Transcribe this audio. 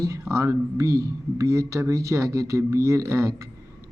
আর B, B এরটা পেয়েছি একেতে, B এর 1।